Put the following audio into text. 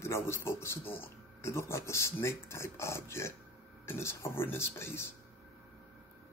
That I was focusing on. It looked like a snake type object, and it's hovering in space.